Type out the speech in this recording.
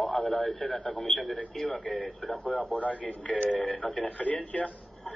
Agradecer a esta comisión directiva que se la juega por alguien que no tiene experiencia.